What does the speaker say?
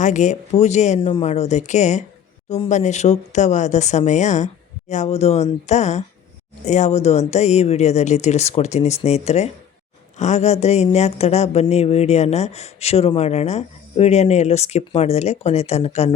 ಹಾಗೆ ಪೂಜೆಯನ್ನು ಮಾಡೋದಕ್ಕೆ ತುಂಬಾ ಸೂಕ್ತವಾದ ಸಮಯ ಯಾವುದು ಅಂತ ಈ ವಿಡಿಯೋದಲ್ಲಿ ತಿಳಿಸ್ಕೊಡ್ತೀನಿ ಸ್ನೇಹಿತರೆ. ಹಾಗಾದರೆ ಇನ್ಯಾಕೆ ತಡ, ಬನ್ನಿ ವಿಡಿಯೋನ ಶುರು ಮಾಡೋಣ. ವಿಡಿಯೋನ ಎಲ್ಲೂ ಸ್ಕಿಪ್ ಮಾಡ್ದಲೆ ಕೊನೆ ತನಕ.